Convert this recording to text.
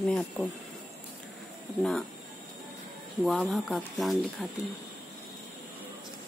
मैं आपको अपना गुआवा का प्लांट दिखाती हूँ।